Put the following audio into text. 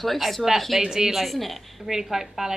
Close to other humans, they do, like, isn't it? Really quite ballet.